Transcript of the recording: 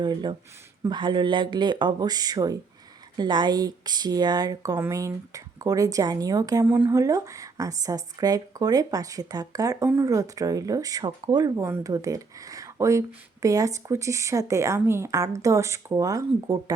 রইল। ভালো লাগলে অবশ্যই like, share, comment করে জানিও কেমন হলো, আর সাবস্ক্রাইব করে পাশে থাকার অনুরোধ রইল সকল বন্ধুদের। ওই পেঁয়াজ কুচির সাথে আমি 8-10 কোয়া গোটা।